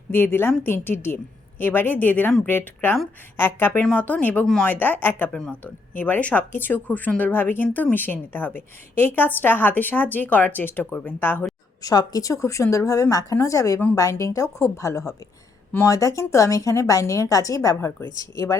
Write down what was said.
দিয়ে দিলাম 3টি ডিম। এবারে দিয়ে দিলাম ব্রেড ক্রাম্ব 1 কাপের মতন এবং ময়দা 1 কাপের মতন। এবারে সব কিছু খুব সুন্দরভাবে কিন্তু মিশিয়ে নিতে হবে। এই কাজটা হাতের সাহায্যেই করার চেষ্টা করবেন, তাহলে সব কিছু খুব সুন্দরভাবে মাখানো যাবে এবং বাইন্ডিংটাও খুব ভালো হবে। ময়দা কিন্তু আমি এখানে বাইন্ডিংয়ের কাজেই ব্যবহার করেছি। এবারে।